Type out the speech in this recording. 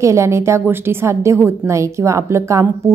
केल्याने त्या गोष्टी साध्य होत नाही किंवा आपलं काम पूर्ण.